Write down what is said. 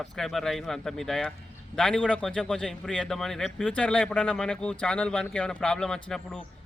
Subscriber అయిన అంత మీ దయ. దాన్ని కూడా కొంచెం కొంచెం ఇంప్రూవ్ చేద్దామని, రేపు ఫ్యూచర్లో ఎప్పుడైనా మనకు ఛానల్ వన్కి ఏమైనా ప్రాబ్లం వచ్చినప్పుడు.